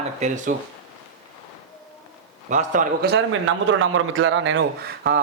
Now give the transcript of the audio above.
తెలుసు. వాస్తవానికి ఒకసారి మీరు నమ్ముతారు నమ్మరు మిత్రులారా, నేను.